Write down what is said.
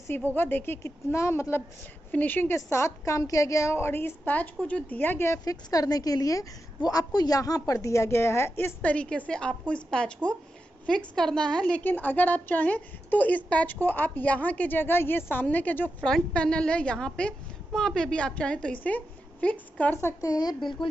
Receive होगा। देखिए कितना मतलब फिनिशिंग के साथ काम किया गया है और इस पैच को जो दिया गया है फिक्स करने के लिए वो आपको यहाँ पर दिया गया है। इस तरीके से आपको इस पैच को फिक्स करना है। लेकिन अगर आप चाहें तो इस पैच को आप यहाँ के जगह ये सामने के जो फ्रंट पैनल है यहाँ पे, वहाँ पे भी आप चाहें तो इसे फिक्स कर सकते हैं। बिल्कुल।